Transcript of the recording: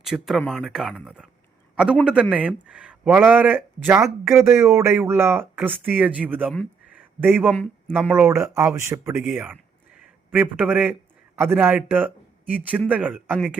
ചിത്രമാണ് കാണുന്നത്. അതുകൊണ്ട് തന്നെ വളരെ ജാഗ്രതയോടെയുള്ള ക്രിസ്തീയ ജീവിതം ദൈവം നമ്മളോട് ആവശ്യപ്പെടുകയാണ്. പ്രിയപ്പെട്ടവരെ, അതിനായിട്ട് ഈ ചിന്തകൾ അങ്ങേക്ക്.